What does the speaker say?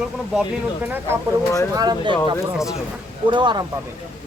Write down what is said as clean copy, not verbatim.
কোনো ববলিন উঠবে না, কাপড়ে আরামদায়ক কাপড় হবে, পরেও আরাম পাবে।